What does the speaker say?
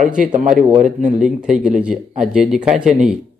છે, તમારી original link થઈ ગયેલી છે. આ જે દેખાય છે ને.